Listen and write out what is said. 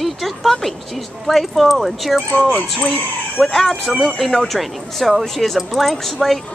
She's just puppy. She's playful and cheerful and sweet with absolutely no training. So she is a blank slate.